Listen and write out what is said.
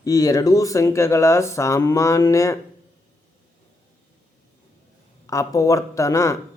ಈ ಎರಡೂ ಸಂಖ್ಯೆಗಳ ಸಾಮಾನ್ಯ ಅಪವರ್ತನ.